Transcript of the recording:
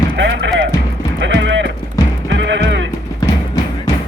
3 முதல்வர் திருமதி.